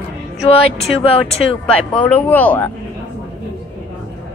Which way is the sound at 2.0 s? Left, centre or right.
Centre.